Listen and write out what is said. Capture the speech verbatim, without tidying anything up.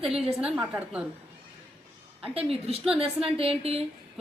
తెలియజేశానని మాట్లాడుతున్నారు. అంటే మీ దృష్టిలో నిరసన అంటే ఏంటి?